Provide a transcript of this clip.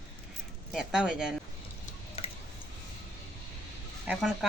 ব্যথা হয়ে যায় না। এখন।